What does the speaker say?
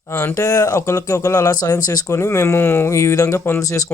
అంటే ఒకరికి ఒకరు అలా సాయం చేసుకొని మేము ఈ విధంగా పనులు చేసుకుంటాం.